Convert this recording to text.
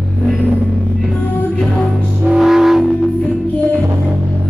No, don't you forget.